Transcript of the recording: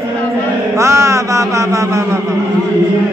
वाह वाह वाह वाह वाह वाह।